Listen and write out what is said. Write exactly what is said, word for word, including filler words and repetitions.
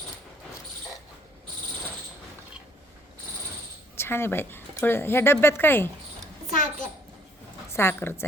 छान आहे बाई. थोडं ह्या डब्यात काय आहे? साखर. साखरचं.